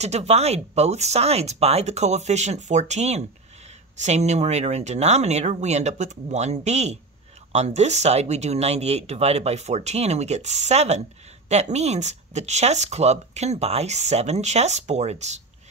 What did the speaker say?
To divide both sides by the coefficient 14. Same numerator and denominator, we end up with 1b. On this side, we do 98 divided by 14 and we get 7. That means the chess club can buy 7 chessboards.